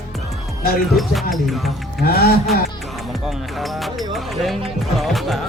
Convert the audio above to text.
นารินทิพย์แช่อาลีครับ มองกล้องนะครับหนึ่งสองสาม